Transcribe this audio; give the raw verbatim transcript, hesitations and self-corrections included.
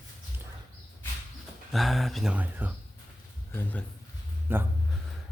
อ่าพี่น้องเอ้ยเพื่อนเพิ่น เนาะ.